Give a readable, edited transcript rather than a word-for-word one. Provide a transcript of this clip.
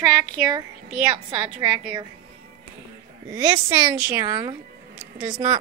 Track here, the outside track here. This engine does not